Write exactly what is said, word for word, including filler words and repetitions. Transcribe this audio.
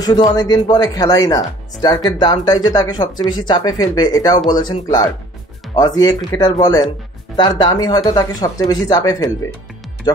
শুধু অনেকদিন পরে খেলাই না, স্টার্কের দামটাই যে তাকে সবচেয়ে বেশি চাপে ফেলবে এটাও বলেছেন ক্লার্ক। অজি এ ক্রিকেটার বলেন, তার দামই হয়তো তাকে সবচেয়ে বেশি চাপে ফেলবে।